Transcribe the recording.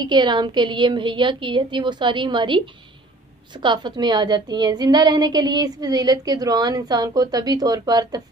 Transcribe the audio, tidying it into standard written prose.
के आराम के लिए मुहैया की जाती हैं, वो सारी हमारी सकाफ़त में आ जाती हैं। ज़िंदा रहने के लिए इस फ़ज़ीलत के दौरान इंसान को तबी तौर पर।